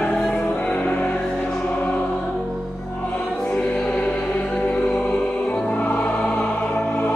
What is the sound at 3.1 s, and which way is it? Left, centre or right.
Music, left.